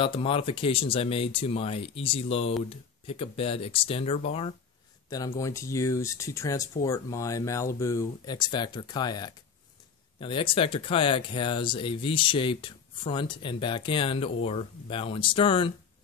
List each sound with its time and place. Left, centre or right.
0.0 s speech: centre